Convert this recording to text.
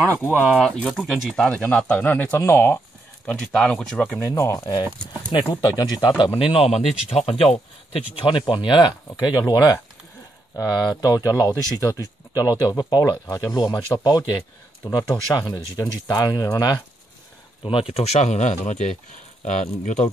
Nó kuv yuav rub cov ntsis tav ntawm cov nas tawm no nej txhob noj. Cov ntsis tav no kuv tsis recommend nej noj. Nej rub tawm cov ntsis tav tawm mas nej noj mas nej tsis chob qhov ncauj thiab tsis chob nej pom hniav na. Ok, cov hluas na. Rau cov laus tib si, cov laus tej zaum paub lawm, ho cov hluas mas tsis tau paub ces tus no raug sab heev lawm, tiam sis cov ntsis tav no na, tus no ces raug sab heev na, tus no ces yuav tau.